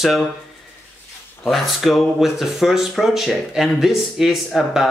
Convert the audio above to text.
So let's go with the first project, and this is